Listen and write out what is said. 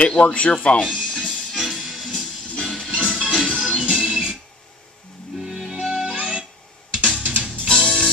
It works your phone.